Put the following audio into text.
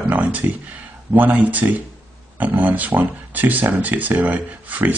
90, 180 at -1, 270 at 0, 3.